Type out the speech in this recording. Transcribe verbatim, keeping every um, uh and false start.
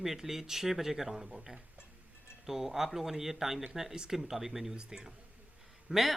छः बजे के राउंड अबाउट है। तो आप लोगों ने ये टाइम लिखना है, इसके मुताबिक मैं न्यूज़ दे रहा हूँ। मैं।